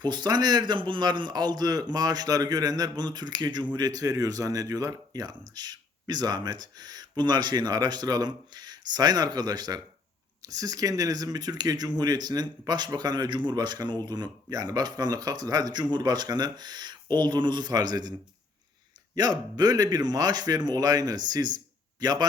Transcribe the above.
Postanelerden bunların aldığı maaşları görenler bunu Türkiye Cumhuriyeti veriyor zannediyorlar. Yanlış. Bir zahmet bunlar şeyini araştıralım. Sayın arkadaşlar, siz kendinizin bir Türkiye Cumhuriyeti'nin başbakanı ve cumhurbaşkanı olduğunu, yani başbakanlık kalktı, hadi cumhurbaşkanı olduğunuzu farz edin. Ya böyle bir maaş verme olayını siz yabancı